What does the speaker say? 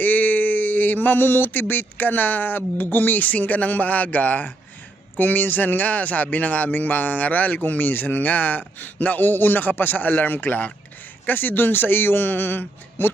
Eh, mamumotivate ka na gumising ka ng maaga. Kung minsan nga, sabi ng aming mga ngaral, kung minsan nga, nauuna ka pa sa alarm clock kasi dun sa iyong